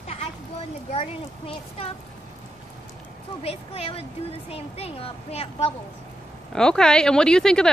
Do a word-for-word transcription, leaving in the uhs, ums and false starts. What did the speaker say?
That I could go in the garden and plant stuff. So basically I would do the same thing, uh, plant bubbles. Okay, and what do you think of that?